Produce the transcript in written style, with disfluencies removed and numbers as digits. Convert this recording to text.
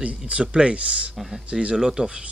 It's a place. There is a lot of